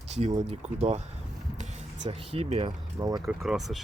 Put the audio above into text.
Тіла нікуди. Ця хімія на лакокрасочна.